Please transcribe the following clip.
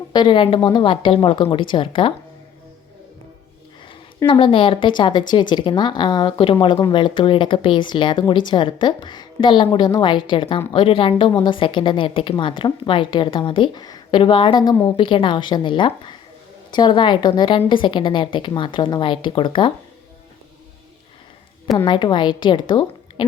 ഒരു 2-3 വറ്റൽ മുളകും കൂടി ചേർക്കുക. നമ്മൾ നേരത്തെ ചതച്ച് വെച്ചിരിക്കുന്ന കുരുമുളകും വെളുത്തുള്ളിയുടെ ഒക്കെ പേസ്റ്റില്ലേ, അതും കൂടി ചേർത്ത് ഇതെല്ലാം കൂടി ഒന്ന് വഴറ്റിയെടുക്കാം. ഒരു 2-3 സെക്കൻഡ് നേരത്തേക്ക് മാത്രം വഴറ്റിയെടുത്താൽ മതി. ഒരുപാടങ്ങ് മൂപ്പിക്കേണ്ട ആവശ്യമൊന്നുമില്ല. ചെറുതായിട്ടൊന്ന് 2 സെക്കൻഡ് നേരത്തേക്ക് മാത്രം ഒന്ന് വഴറ്റി കൊടുക്കുക. നന്നായിട്ട് വഴറ്റിയെടുത്തു. ഇനി